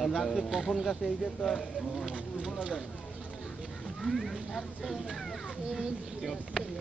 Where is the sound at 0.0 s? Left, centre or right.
Centre.